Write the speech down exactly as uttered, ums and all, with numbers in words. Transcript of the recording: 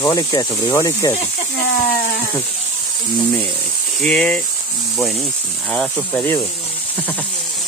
Frijol y queso, frijol y queso. Mire, qué buenísimo. Haga sus pedidos.